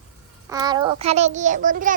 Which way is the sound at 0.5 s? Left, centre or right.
Centre.